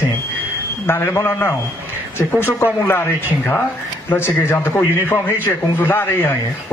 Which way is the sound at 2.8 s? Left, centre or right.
Left.